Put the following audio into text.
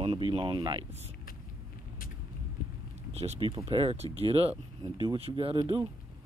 Going to be long nights. Just be prepared to get up and do what you got to do.